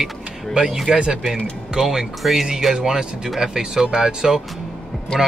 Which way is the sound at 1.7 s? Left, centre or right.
Centre.